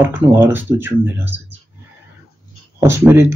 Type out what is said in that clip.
Փառքն ու հարստությունն էր, ասեց։ Ասում էր, այդ